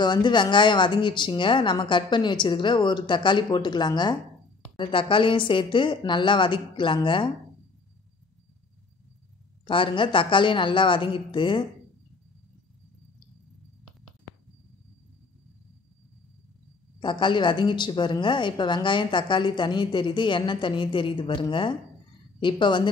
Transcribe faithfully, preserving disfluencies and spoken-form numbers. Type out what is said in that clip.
இப்போ வந்து வெங்காயம் வதங்கிடுச்சுங்க. நம்ம கட் பண்ணி வச்சுருக்கிற ஒரு தக்காளி போட்டுக்கலாங்க. அந்த தக்காளியும் சேர்த்து நல்லா வதக்கிக்கலாங்க. பாருங்கள், தக்காளியும் நல்லா வதங்கிடுது. தக்காளி வதங்கிடுச்சு பாருங்கள். இப்போ வெங்காயம் தக்காளி தனியாக தெரியுது, எண்ணெய் தனியாக தெரியுது பாருங்கள். இப்போ வந்து.